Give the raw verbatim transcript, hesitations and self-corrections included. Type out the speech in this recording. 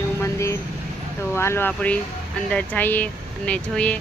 મંદિર. તો હાલો, આપણી અંદર જઈએ અને જોઈએ.